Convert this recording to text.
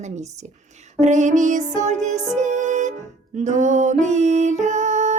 На місці. Ре, мі, соль, ді, сі, до, мі, ля.